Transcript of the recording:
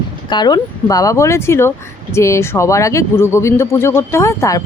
কারণ বাবা বলেছিল যে সবার আগে গুরু গোবিন্দ পুজো করতে হয়, তারপর।